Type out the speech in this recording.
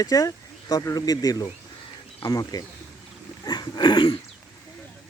ততটুকুই দিল আমাকে।